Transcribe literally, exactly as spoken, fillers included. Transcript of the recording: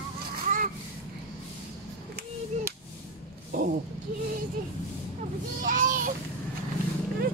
Oh.